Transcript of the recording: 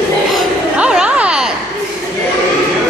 All right.